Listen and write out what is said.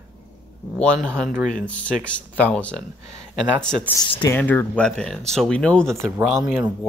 106,000, and that's its standard weapon. So we know that the Lahmian